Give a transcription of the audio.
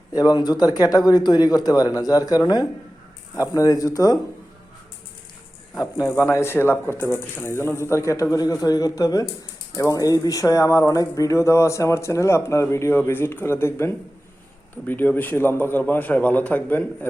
এবং জুতার ক্যাটাগরি তৈরি করতে পারে না, যার কারণে আপনার এই জুতো আপনার বানায় সে লাভ করতে পারতেছে না। এই জন্য জুতার ক্যাটাগরি তৈরি করতে হবে। এবং এই বিষয়ে আমার অনেক ভিডিও দেওয়া আছে আমার চ্যানেলে, আপনার ভিডিও ভিজিট করে দেখবেন। তো ভিডিও বেশি লম্বা করবো না, সবাই ভালো থাকবেন।